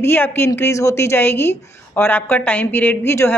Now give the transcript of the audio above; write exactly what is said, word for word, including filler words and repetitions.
भी आपकी इंक्रीज होती जाएगी और आपका टाइम पीरियड भी जो है।